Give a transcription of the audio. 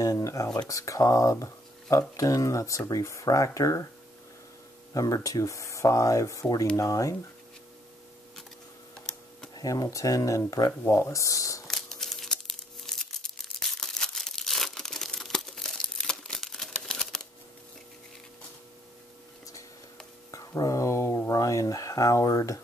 And Alex Cobb, Upton, that's a refractor, number to 549. Hamilton and Brett Wallace. Crow, Ryan Howard.